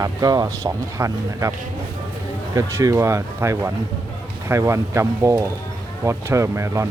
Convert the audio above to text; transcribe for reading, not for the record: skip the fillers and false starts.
ก็ 2,000 นะครับ ก็ชื่อว่าไต้หวัน Jumbo Watermelon.